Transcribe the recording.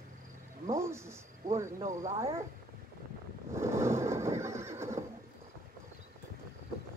Moses weren't no liar.